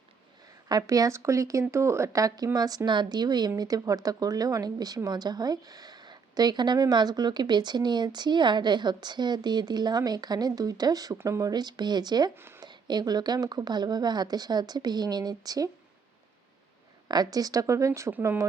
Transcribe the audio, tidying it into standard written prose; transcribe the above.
আর পেঁয়াজ কলি কিন্তু টাকি মাছ না দিয়েও এমনিতে ভর্তা করলেও অনেক বেশি মজা হয়। তো এখানে আমি মাছগুলোকে বেছে নিয়েছি আর হচ্ছে দিয়ে দিলাম এখানে দুইটা শুকনো মরিচ ভেজে এগুলোকে আমি খুব ভালোভাবে হাতের সাহায্যে ভেঙে নিচ্ছি। আর চেষ্টা করবেন শুকনো।